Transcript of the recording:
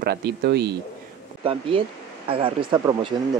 Ratito y también agarré esta promoción en el